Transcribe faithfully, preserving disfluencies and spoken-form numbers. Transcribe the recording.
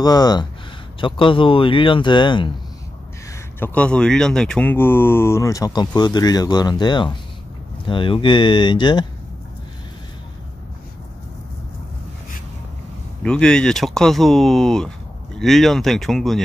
제가 적화소 일 년생 적화소 일 년생 종근을 잠깐 보여드리려고 하는데요. 자, 요게 이제 요게 이제 적화소 일 년생 종근이에요.